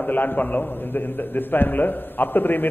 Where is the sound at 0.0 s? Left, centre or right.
Left.